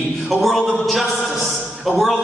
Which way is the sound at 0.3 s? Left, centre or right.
Centre.